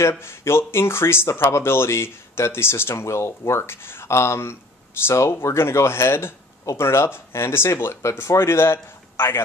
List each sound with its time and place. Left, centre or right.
0.2 s speech: left
6.6 s speech: left